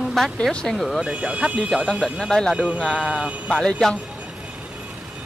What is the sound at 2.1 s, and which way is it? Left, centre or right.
Speech, centre.